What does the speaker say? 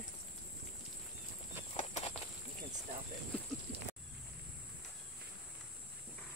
You can stop it.